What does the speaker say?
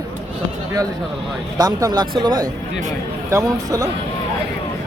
42,000 ভাই। দাম টাম লাগছিল ভাই? জি ভাই। কেমন উঠছিল?